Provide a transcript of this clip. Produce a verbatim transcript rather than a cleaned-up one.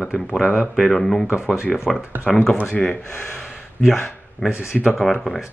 Temporada, pero nunca fue así de fuerte. O sea, nunca fue así de: ya, necesito acabar con esto.